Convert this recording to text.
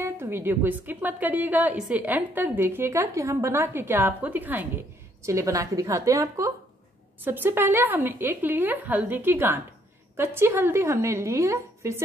तो वीडियो को स्किप मत करिएगा, इसे एंड तक देखिएगा कि हम बना के क्या आपको दिखाएंगे। चलिए बना के दिखाते हैं आपको। सबसे पहले हमने एक ली है हल्दी की गांठ, कच्ची हल्दी हमने ली है। फिर से।